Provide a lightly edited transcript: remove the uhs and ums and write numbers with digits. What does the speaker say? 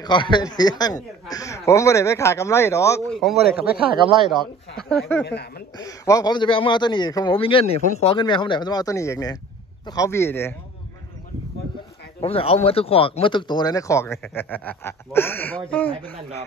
ขอไปเลี้ยง ผมบ่ได้ไปขายกำไรดอก ผมบ่ได้ไปขายกำไรดอก ว่าผมจะไปเอามาตัวนี้ ผมมีเงินนี่ ผมขอเงินแม่ผมได้ ผมจะมาเอาตัวนี้เองเนี่ย ตัวเขาบี้นี่ ผมจะเอาหมดทุกคอก หมดทุกตัวเลยในคอกนี่ บ่จะขายเป็นนั่นดอก